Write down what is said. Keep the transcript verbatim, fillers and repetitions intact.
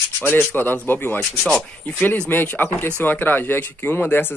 Olha as codornas Bob White. Pessoal, infelizmente aconteceu uma tragédia que uma dessas